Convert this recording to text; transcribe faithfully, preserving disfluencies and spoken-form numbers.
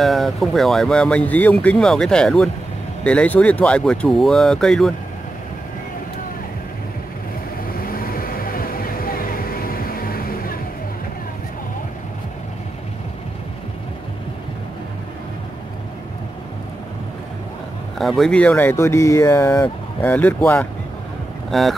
Không phải hỏi mà mình dí ống kính vào cái thẻ luôn để lấy số điện thoại của chủ cây luôn. À, với video này tôi đi à, à, lướt qua. À,